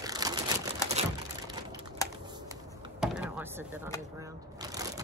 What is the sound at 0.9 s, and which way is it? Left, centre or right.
Typing, right.